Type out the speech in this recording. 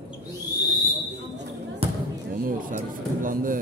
Onur servisi kullandı.